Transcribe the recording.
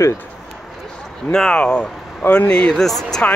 Now, only this